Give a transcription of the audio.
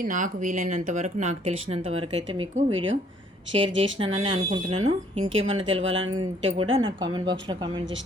నాకు వీలైనంత వరకు, నాకు తెలిసినంత వరకు అయితే మీకు వీడియో షేర్ చేసినానని అనుకుంటున్నాను. ఇంకేమన్నా తెలవాలంటే కూడా నాకు కామెంట్ బాక్స్లో కామెంట్ చేసి.